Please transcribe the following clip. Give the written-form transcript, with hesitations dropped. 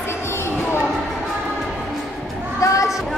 Дальше.